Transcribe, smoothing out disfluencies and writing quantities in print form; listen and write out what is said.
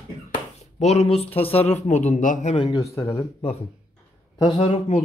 Borumuz tasarruf modunda. Hemen gösterelim. Bakın. Tasarruf modu.